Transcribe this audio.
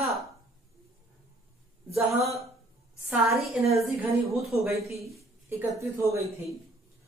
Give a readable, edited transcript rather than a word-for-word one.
जहां सारी एनर्जी घनीभूत हो गई थी, एकत्रित हो गई थी।